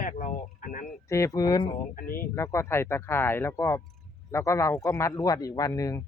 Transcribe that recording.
กเราอันนั้น เทพื้น สองอันนี้ แล้วก็ไถตะข่ายแล้วก็เราก็มัดลวดอีกวันหนึ่ง